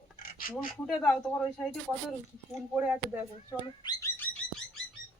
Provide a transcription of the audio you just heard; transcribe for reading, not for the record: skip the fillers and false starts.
মূল খুঁটে দাও, তোমার ওই সাইডে কত ফুল পড়ে আছে দেখো, চলো।